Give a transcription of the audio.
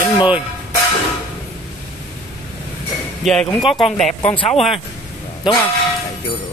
90. Về cũng có con đẹp con xấu ha, đúng không? Chưa rửa.